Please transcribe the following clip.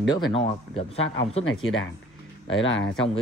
Đỡ phải lo kiểm soát ong suốt ngày chia đàn. Đấy là trong cái.